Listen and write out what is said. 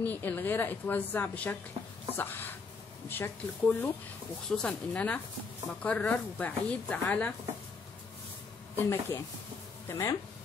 الغيرة اتوزع بشكل صح، بشكل كله، وخصوصا ان أنا بكرر وبعيد على المكان. تمام.